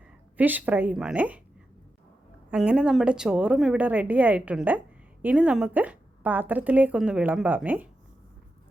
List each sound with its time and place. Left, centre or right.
0.3 s a woman's voice: centre
2.5 s a woman's voice: centre